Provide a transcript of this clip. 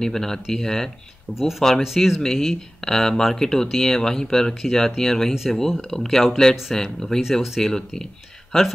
बनाती है वो फार्मेसीज़ में ही मार्केट होती हैं, वहीं पर रखी जाती हैं और वहीं से वो उनके आउटलेट्स हैं, वहीं से वो सेल होती हैं। हर।